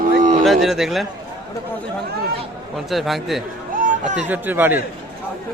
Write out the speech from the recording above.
ওটা যেটা দেখলেন 50 ভাঙতে, আর 63-র বাড়ি।